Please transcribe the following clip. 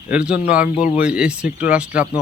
এর জন্য আমি বলবো এই সেক্টর আসলে আপনি।